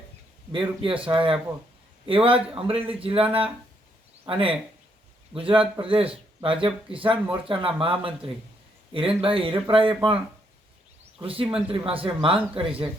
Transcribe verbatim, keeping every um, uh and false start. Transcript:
બે રૂપિયા સહાય આપો. એવા જ અમરેલી જિલ્લાના અને ગુજરાત પ્રદેશ ભાજપ કિસાન મોરચાના મહામંત્રી હિરેનભાઈ હિરપરાએ પણ કૃષિમંત્રી પાસે માંગ કરી છે.